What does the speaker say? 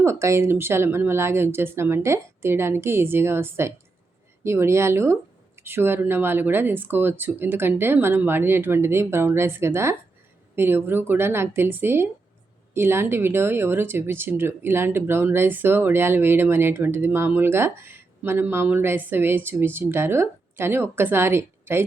ఒక 5 నిమిషాలు మనం అలాగే ఉంచేసినామంటే తీయడానికి ఈజీగా వస్తాయి. ఈ వడియాలు షుగర్ ఉన్న వాళ్ళు కూడా తీసుకోవచ్చు. ఎందుకంటే మనం వాడినటువంటిది బ్రౌన్ రైస్ కదా. మీరు ఎవరూ కూడా నాకు తెలిసి ఇలాంటి వీడియో ఎవరు చూపించిండ్రు. ఇలాంటి బ్రౌన్ రైస్ వడియాలు వేయడం అనేటువంటిది మామూలుగా మనం మామూలు రైస్తో వేసి చూపించింటారు. కానీ ఒక్కసారి ట్రై.